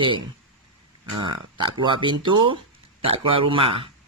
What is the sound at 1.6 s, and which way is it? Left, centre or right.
A man's voice, centre.